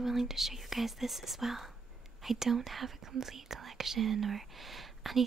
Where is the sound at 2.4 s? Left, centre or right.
Right.